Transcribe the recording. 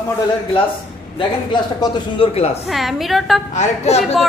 মডেলের গ্লাস, দেখেন গ্লাসটা কত সুন্দর গ্লাস। হ্যাঁ, মিররটা খুবই বড়।